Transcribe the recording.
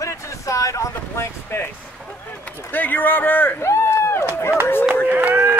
Put it to the side on the blank space. Thank you, Robert.